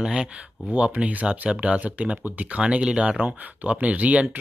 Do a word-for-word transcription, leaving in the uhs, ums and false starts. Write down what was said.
है वो अपने हिसाब से आप डाल सकते हैं, मैं आपको दिखाने के लिए डाल रहा हूँ। तो आपने री एंटर।